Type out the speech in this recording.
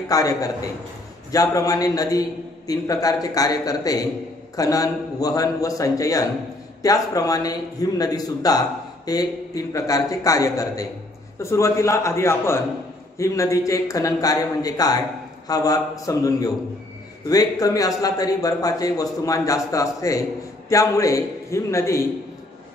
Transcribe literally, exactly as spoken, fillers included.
कार्य करते. ज्याप्रमाणे नदी तीन प्रकारचे कार्य करते, खनन, वहन व संचयन, त्याचप्रमाणे हिमनदीसुद्धा हे तीन प्रकारचे कार्य करते. तर सुरुवातीला आधी आपण हिमनदीचे खनन कार्य म्हणजे काय हा भाग समजून घेऊ. वेग कमी असला तरी बर्फाचे वस्तुमान जास्त असते, त्यामुळे हिमनदी.